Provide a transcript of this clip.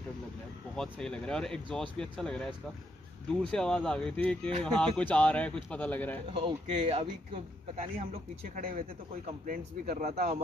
लग रहा है, बहुत सही लग रहा है और एग्जॉस्ट भी अच्छा लग रहा है इसका। दूर से आवाज़ आ गई थी कि हाँ कुछ आ रहा है, कुछ पता लग रहा है। ओके, अभी पता नहीं हम लोग पीछे खड़े हुए थे तो कोई कंप्लेंट्स भी कर रहा था।